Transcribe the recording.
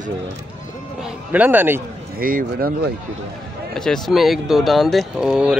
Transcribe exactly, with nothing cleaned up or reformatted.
विड़ंदा नहीं? अच्छा, इसमें एक दो दांत है और।